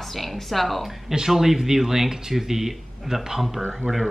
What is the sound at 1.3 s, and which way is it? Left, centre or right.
A woman's voice, centre.